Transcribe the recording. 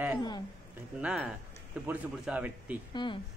எப்படின்னா இது பொடிச்சு பொடிச்சா வெட்டி.